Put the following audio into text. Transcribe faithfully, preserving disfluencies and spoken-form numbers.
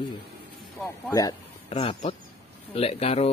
Lek rapot lek karo.